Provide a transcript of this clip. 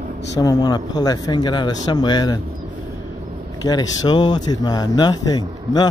Someone want to pull their finger out of somewhere and get it sorted, man. Nothing.